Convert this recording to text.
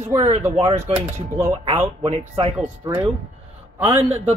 This is where the water is going to blow out when it cycles through. On the